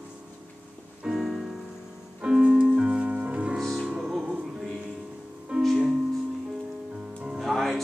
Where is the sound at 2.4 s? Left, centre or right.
Right.